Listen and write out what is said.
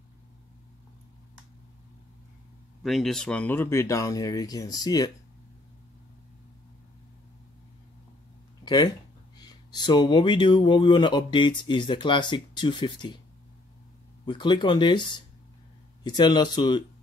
Bring this one a little bit down here, you can see it. Okay, so what we want to update is the Classic 250. We click on this, it's telling us to